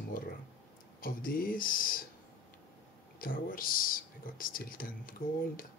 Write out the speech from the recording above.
More of these towers. I got still 10 gold.